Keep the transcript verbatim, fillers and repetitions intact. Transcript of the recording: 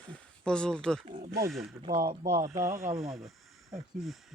Bozuldu. E, Bozuldu. Bağ, bağ daha kalmadı. Hepsi bitti.